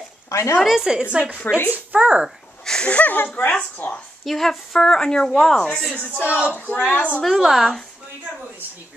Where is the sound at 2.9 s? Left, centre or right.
Left.